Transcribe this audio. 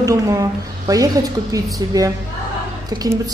Думаю, поехать купить себе какие-нибудь.